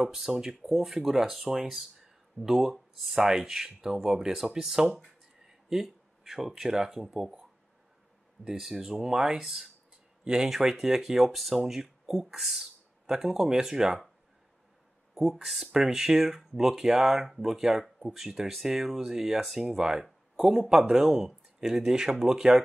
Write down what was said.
Opção de configurações do site. Então eu vou abrir essa opção e deixa eu tirar aqui um pouco desse zoom mais. E a gente vai ter aqui a opção de cookies. Está aqui no começo já. Cookies, permitir, bloquear, bloquear cookies de terceiros e assim vai. Como padrão, ele deixa bloquear.